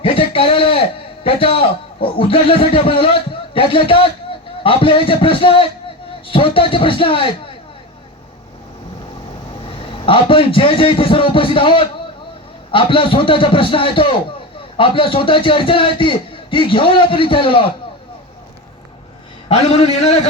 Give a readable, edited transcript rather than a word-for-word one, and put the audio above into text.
हे जे कार्यालय आहे त्याच्या उद्घाटनासाठी आपण आलो. त्यातल्या त्यात आपले हे जे प्रश्न आहेत, स्वतःचे प्रश्न आहेत. आपण जे जे इथे सर्व उपस्थित आहोत, आपला स्वतःचा प्रश्न आहे तो, आपल्या स्वतःची अडचण आहे ती ती घेऊन आपण इथे आलेलो आहोत. आणि म्हणून येणाऱ्या